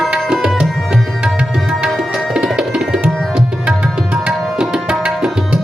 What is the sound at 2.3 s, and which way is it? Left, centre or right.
Music, centre.